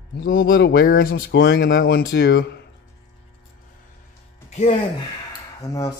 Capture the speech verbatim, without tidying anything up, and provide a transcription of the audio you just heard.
There's a little bit of wear and some scoring in that one too. Again, enough.